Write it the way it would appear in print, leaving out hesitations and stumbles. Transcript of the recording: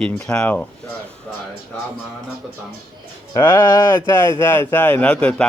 กินข้าว ใช่สายเช้ามานับประตัง เออใช่ใช่ใช่แล้วแต่ตัง